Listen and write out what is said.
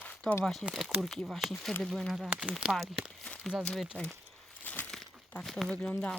To właśnie te kurki właśnie wtedy były na takiej fali. Zazwyczaj. Tak to wyglądało.